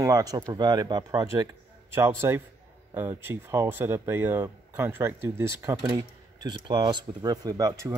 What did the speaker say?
Locks are provided by Project ChildSafe. Chief Hall set up a contract through this company to supply us with roughly about